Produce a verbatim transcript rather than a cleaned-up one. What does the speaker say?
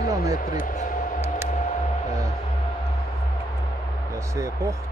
Kilomeetrit. Ja see koht.